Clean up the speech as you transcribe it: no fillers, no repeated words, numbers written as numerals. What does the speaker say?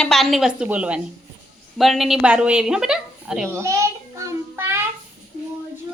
બહારની વસ્તુ બોલવાની, બરણીની બહાર હોય એવી. હા બેટા, અરે વાહ. કંપાસ, મોજું.